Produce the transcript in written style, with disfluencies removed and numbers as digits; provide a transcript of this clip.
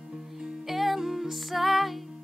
Inside.